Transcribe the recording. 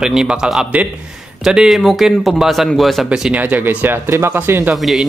Ini bakal update. Jadi mungkin pembahasan gue sampai sini aja guys ya. Terima kasih untuk video ini.